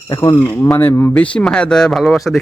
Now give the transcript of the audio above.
এখন মানে বেশি মায়া দয়া ভালোবাসা।